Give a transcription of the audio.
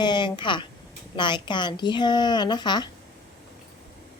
งค่ะ รายการที่ 5 นะคะ